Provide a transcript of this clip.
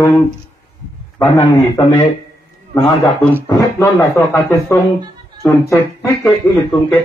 Ba nangli tame nang-arjapdun thip non laso kachesong chunche tik ke ilitum ke.